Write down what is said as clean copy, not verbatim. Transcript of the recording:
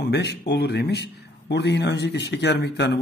15 olur demiş. Burada yine öncelikle şeker miktarını